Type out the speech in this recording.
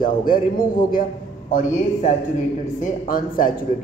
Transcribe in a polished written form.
क्या हो गया, रिमूव हो गया, और ये सैचुरेटेड से अनसैचुरेटेड।